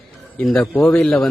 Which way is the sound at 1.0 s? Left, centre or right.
Centre.